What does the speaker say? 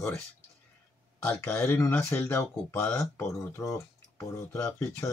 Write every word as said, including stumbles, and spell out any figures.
Al caer en una celda ocupada por otro, por otra ficha.